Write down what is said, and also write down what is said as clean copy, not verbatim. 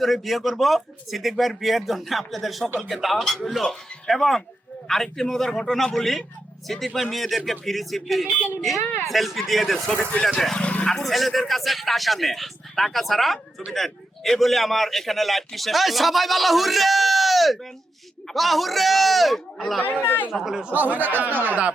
বিয়ে করব। সিদ্দিক ভাইয়ের বিয়ের জন্য আপনাদের সকলকে দাওয়াত রইল। এবং আরেকটি মজার ঘটনা বলি, সিদ্দিক ভাই মেয়েদেরকে ফ্রি সেলফি দিয়ে দেয়, ছবি তুলে দেয়, আর ছেলেদের কাছে টাকা নেয়, টাকা ছাড়া ছবি দেয়। এই বলে আমার এখানে লাইভটি শেষ করলাম। সবাই ভালো, হুররে হুররে। আল্লাহ হাফেজ। সকলের সুস্থ। খোদা।